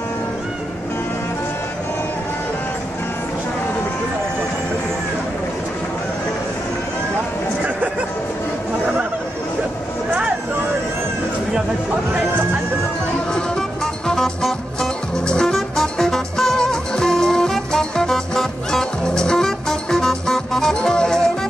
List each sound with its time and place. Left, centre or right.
13.3 s music: centre